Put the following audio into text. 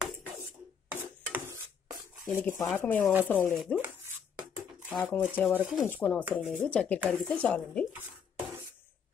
దీనికి పాకం ఏం అవసరం లేదు, పాకం వచ్చే వరకు ఉంచుకోని అవసరం లేదు. చక్కెర కరిగితే చాలండి.